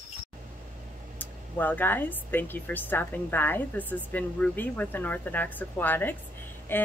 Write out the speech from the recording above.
Well guys, thank you for stopping by. This has been Ruby with Unorthodox Aquatics.